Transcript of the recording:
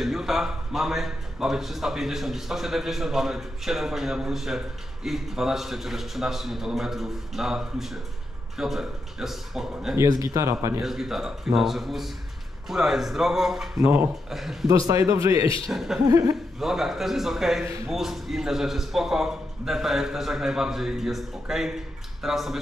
Newta mamy, ma być 350 i 170, mamy 7 koni na bonusie i 12 czy też 13 Nm na plusie. Piotr, jest spoko, nie? Jest gitara, panie. Jest gitara. Widać, że wóz, kura jest zdrowo. No, dostaje dobrze jeść. W nogach też jest ok, boost i inne rzeczy spoko, DPF też jak najbardziej jest ok. Teraz sobie